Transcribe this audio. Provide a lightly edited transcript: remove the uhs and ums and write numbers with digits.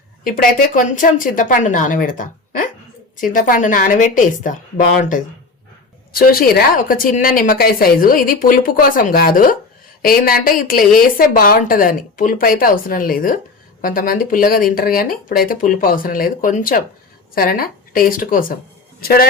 ఇప్పుడైతే కొంచెం చింతపండు నానబెడతా. చింతపండు నానబెట్టి వేస్తా, బాగుంటుంది. చూసిరా, ఒక చిన్న నిమ్మకాయ సైజు. ఇది పులుపు కోసం కాదు, ఏంటంటే ఇట్లా వేస్తే బాగుంటుందని. పులుపు అయితే అవసరం లేదు. కొంతమంది పుల్లగా తింటారు కానీ ఇప్పుడైతే పులుపు అవసరం లేదు, కొంచెం సరేనా, టేస్ట్ కోసం. చూడండి.